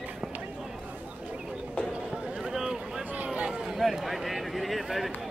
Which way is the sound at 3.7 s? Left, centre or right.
Centre.